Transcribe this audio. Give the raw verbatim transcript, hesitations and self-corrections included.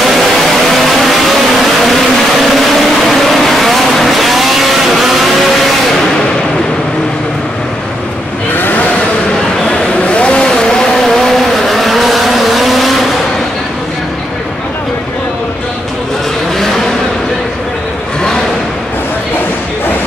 Natural gas Stingray come to a close. John J starting in the or eight, excuse me.